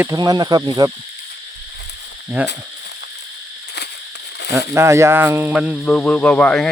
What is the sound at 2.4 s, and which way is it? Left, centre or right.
Speech, centre.